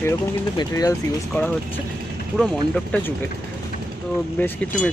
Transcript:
এরকম কিন্তু materials use করা হচ্ছে পুরো মণ্ডপটা জুড়ে। তো বেশ কিছু।